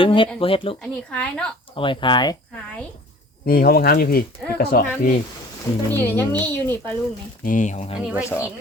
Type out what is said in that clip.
ดึงเฮ็ดบ่เฮ็ดลูก อันนี้ขายเนาะ เอาไว้ขาย ขาย นี่เขาบังคับอยู่พี่อยู่กระสอบพี่ ตัวนี้เนี่ยยังมีอยู่นี่ปลาลุงนี่ นี่ของทำ อันนี้ไว้ กระสอบ กิน